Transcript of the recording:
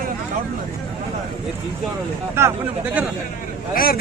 కొంచెం దగ్గర.